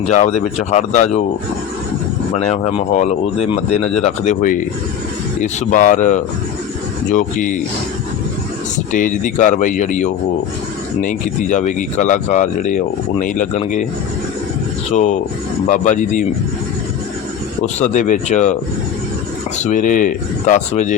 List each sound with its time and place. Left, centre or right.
0.0 s speech: left
2.3 s speech: left
8.9 s speech: left
14.9 s speech: left
17.7 s speech: left
19.5 s speech: left